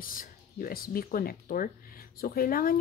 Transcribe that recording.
USB connector. So, kailangan